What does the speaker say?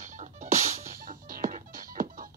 (no speech)